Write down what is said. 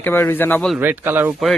একেবারে reasonable red colour উপরে।